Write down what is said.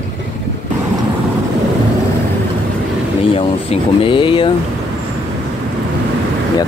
Linha 156. E a